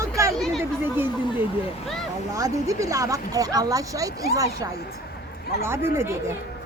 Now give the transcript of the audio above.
Kalbini de bize geldin dedi. Vallahi dedi billahi bak Allah şahit, ezan şahit. Vallahi böyle dedi.